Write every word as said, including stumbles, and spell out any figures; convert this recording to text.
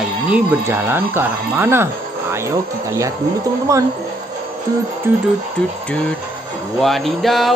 Ini berjalan ke arah mana? Ayo kita lihat dulu teman-teman. Tut, tut, tut, tut, tut. Wadidaw.